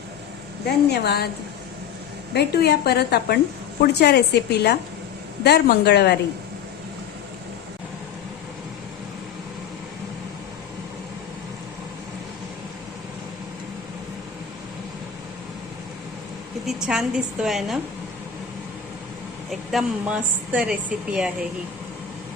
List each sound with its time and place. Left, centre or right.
0.9 s a woman's voice: left
2.3 s a woman's voice: left
16.6 s a woman's voice: centre
19.5 s a woman's voice: centre